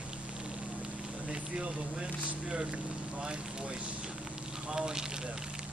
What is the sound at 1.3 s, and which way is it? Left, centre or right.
Speech, right.